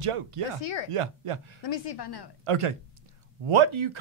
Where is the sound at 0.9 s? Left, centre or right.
Right.